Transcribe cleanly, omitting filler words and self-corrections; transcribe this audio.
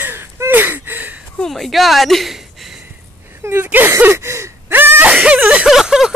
Oh my god.